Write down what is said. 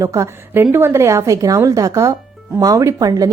ఒక 250 గ్రాముల దాకా మామిడి పండ్లని.